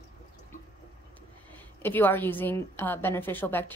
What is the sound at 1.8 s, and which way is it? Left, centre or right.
A woman's voice, centre.